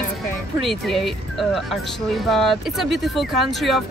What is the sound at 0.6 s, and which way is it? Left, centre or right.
Speech, centre.